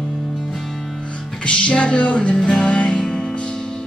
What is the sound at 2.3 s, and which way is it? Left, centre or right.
Music, left.